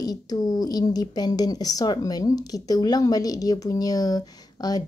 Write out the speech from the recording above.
Itu independent assortment. Kita ulang balik dia punya.